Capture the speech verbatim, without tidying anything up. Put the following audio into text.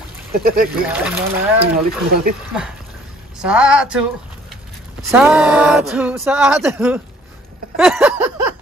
Kembali kembali. Satu. Satu, satu.